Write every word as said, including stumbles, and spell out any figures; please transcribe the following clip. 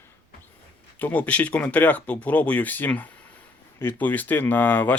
Тому пишіть в коментарях, попробую всім відповісти на ваші.